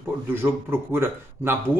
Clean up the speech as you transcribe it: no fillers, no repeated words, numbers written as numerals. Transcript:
do jogo procura na